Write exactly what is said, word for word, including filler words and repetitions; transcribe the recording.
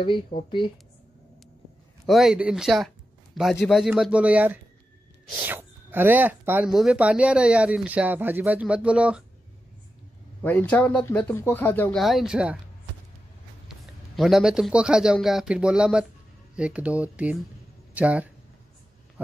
OP. ओए इंशा, भाजी भाजी मत बोलो यार। अरे पानी मुंह में पानी आ रहा है यार। इंशा भाजी भाजी मत बोलो। वह इंशा, वरना मैं तुमको खा जाऊंगा। हाँ इंशा, वरना मैं तुमको खा जाऊंगा, फिर बोलना मत। एक दो तीन चार।